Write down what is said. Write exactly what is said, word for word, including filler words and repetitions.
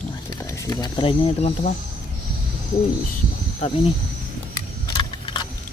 Nah, kita isi baterainya ya teman-teman. Wih, mantap ini.